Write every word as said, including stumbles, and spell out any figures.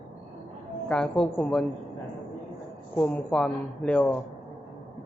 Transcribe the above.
การควบคุมบนคุมความเร็ว